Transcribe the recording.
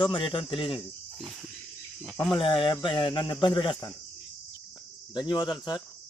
మరి ఏంటో తెలియదు. మమ్మల్ని నన్ను ఇబ్బంది పెట్టేస్తాను. ధన్యవాదాలు సార్.